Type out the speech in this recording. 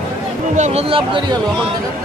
ব্যবসা লাভ করে গেল আমার।